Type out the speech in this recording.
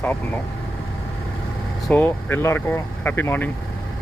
சாப்பிட்ணும். ஸோ எல்லாருக்கும் happy morning.